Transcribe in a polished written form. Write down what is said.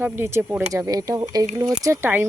সব নিচে পড়ে যাবে। এইগুলো হচ্ছে টাইম।